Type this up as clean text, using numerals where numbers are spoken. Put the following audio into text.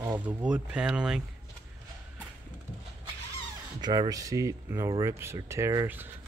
All the wood paneling. Driver's seat, no rips or tears.